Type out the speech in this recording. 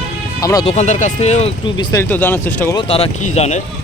আমরা দোকানদার কাছ থেকেও একটু বিস্তারিত জানার চেষ্টা করব তারা কি জানে।